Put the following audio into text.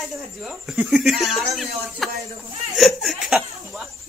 ବାହାରିଯିବ।